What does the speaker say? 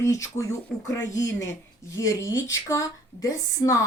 Річкою України є річка Десна.